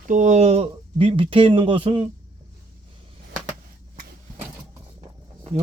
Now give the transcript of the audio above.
또 밑에 있는 것은.